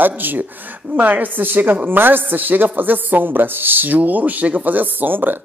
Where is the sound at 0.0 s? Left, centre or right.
Right.